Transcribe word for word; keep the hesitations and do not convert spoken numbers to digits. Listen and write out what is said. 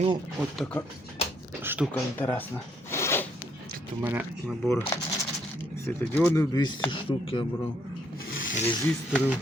Ну, от така штука інтересна. Тут у мене набор світодіодів двісті штук я брав, резисторів.